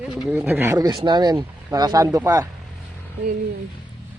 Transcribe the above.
Nag-harvest namin. Nakasando pa. Ayun yun.